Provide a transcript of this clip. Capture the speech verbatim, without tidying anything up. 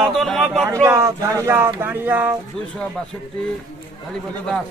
মদন মহাপাত্র। দাঁড়িয়ে যাও, দাঁড়িয়ে যাও। দুইশো বাষট্টি কালীপদ দাস।